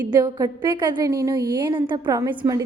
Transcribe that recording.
ಇದು ಕಟ್ಟಬೇಕಾದ್ರೆ ನೀನು ಏನಂತ ಪ್ರಾಮಿಸ್ ಮಾಡಿ.